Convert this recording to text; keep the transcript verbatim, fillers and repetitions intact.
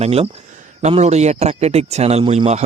நம்மளுடைய Tractor Tech channel மூலியமாக.